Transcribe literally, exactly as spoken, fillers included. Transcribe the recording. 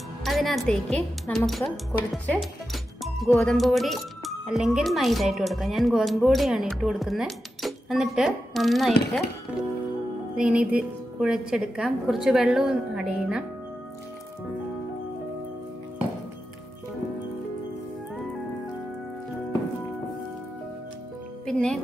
അതിനകത്തേക്ക് നമുക്ക് കുറച്ച് ഗോതമ്പ് പൊടി അല്ലെങ്കിൽ മൈദ ഇട്ട് കൊടുക്കാം. ഞാൻ ഗോതമ്പ് പൊടിയാണ് ഇട്ട് കൊടുക്കുന്നത്. എന്നിട്ട് നന്നായിട്ട് ഇതിങ്ങനെ ഇത് കുഴച്ചെടുക്കാം. കുറച്ച് വെള്ളവും ആഡ് ചെയ്യണം. പിന്നെ.